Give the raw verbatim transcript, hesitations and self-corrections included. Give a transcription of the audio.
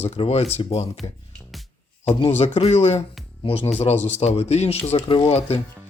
Закривають ці банки. Одну закрили, можна зразу ставити іншу, закривати.